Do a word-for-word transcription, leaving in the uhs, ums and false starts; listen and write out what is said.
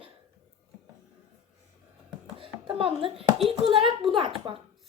Tamamdır. İlk olarak bunu açmak.